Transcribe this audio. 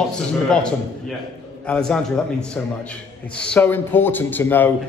Boxes in the bottom. Yeah. Alessandro, that means so much. It's so important to know.